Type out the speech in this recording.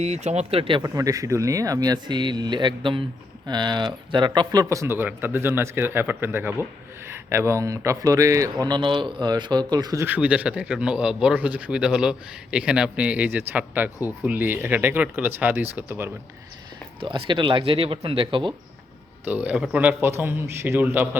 চমৎকার একটি অ্যাপার্টমেন্টের শিডিউল নিয়ে আমি আছি। একদম যারা টপ ফ্লোর পছন্দ করেন তাদের জন্য আজকে অ্যাপার্টমেন্ট দেখাবো। এবং টপ ফ্লোরে অন্যান্য সকল সুযোগ সুবিধার সাথে একটা বড় সুযোগ সুবিধা হলো এখানে আপনি এই যে ছাদটা খুব ফুললি একটা ডেকোরেট করে ছাদ ইউজ করতে পারবেন। তো আজকে একটা লাক্সারি অ্যাপার্টমেন্ট দেখাবো। তো অ্যাপার্টমেন্টের প্রথম শিডিউলটা আপনার।